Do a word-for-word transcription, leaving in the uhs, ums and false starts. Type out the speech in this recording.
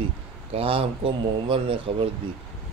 कहा, हमको मुअम्मर ने खबर दी।